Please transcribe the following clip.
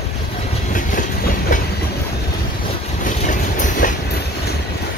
(no speech)